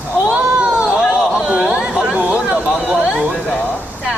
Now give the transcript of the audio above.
오! 한 분, 한 분, 자, 망고 한 분. 자. 자.